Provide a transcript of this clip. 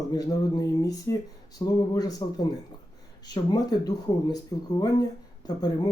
Міжнародної місії Слово Боже Салтаненко, щоб мати духовне спілкування та перемогу.